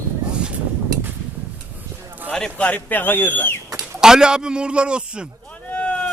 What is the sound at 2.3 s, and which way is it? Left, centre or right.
Speech, centre.